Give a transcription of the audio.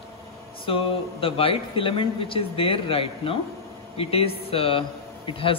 So the white filament which is there right now, it has